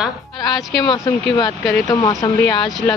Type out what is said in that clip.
और आज के मौसम की बात करें तो मौसम भी आज